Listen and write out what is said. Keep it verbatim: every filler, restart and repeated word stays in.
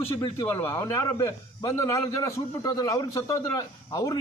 ಖುಷಿ ಬೀಳ್ತೀವಲ್ವ? ಅವ್ನು ಯಾರೋ ಬೆ- ಬಂದು ನಾಲ್ಕು ಜನ ಸೂಟ್ಬಿಟ್ಟು ಹೋದ್ರಲ್ಲ, ಅವ್ರಿಗೆ ಸತ್ತೋದ್ರ ಅವ್ರನ್ನ.